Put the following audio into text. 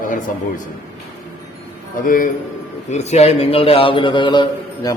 അങ്ങനെ സംഭവിച്ചത്. അത് തീർച്ചയായും നിങ്ങളുടെ ആകുലതകൾ ഞാൻ